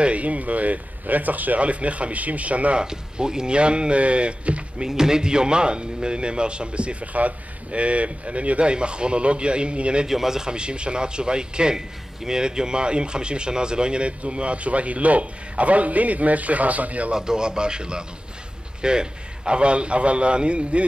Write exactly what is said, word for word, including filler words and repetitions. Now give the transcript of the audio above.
אם רצח שאירע לפני חמישים שנה הוא עניין מענייני דיומא, נאמר שם בסעיף אחד, אינני יודע אם הכרונולוגיה, אם ענייני דיומא זה חמישים שנה, התשובה היא כן. אם ענייני דיומא, אם חמישים שנה זה לא ענייני דיומא, התשובה היא לא. אבל לי נדמה שה... חס אני על הדור הבא שלנו. כן, אבל, אבל אני...